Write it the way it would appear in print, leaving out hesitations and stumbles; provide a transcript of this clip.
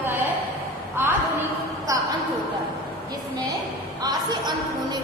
है आ ध्वनि का अंत होता है, जिसमें आ से अंत होने।